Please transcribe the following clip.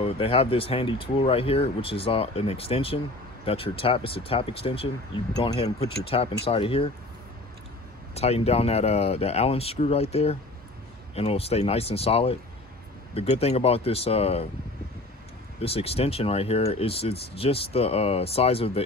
They have this handy tool right here, which is an extension that your tap, it's a tap extension. You go ahead and put your tap inside of here, tighten down that Allen screw right there, and it'll stay nice and solid. The good thing about this extension right here is it's just the size of the